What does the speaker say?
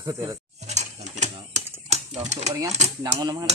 Daw, pa rin yan. Nangon naman.